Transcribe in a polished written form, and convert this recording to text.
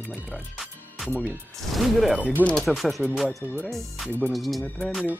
З найкращих. Тому він. Ну і Гереро. Якби не оце все, що відбувається з Зорею, якби не зміни тренерів,